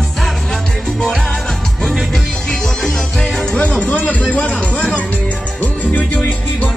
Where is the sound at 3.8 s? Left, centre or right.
Left.